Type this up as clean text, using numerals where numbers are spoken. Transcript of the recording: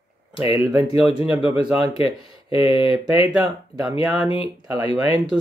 E il 29 giugno abbiamo preso anche Peta, Damiani dalla Juventus.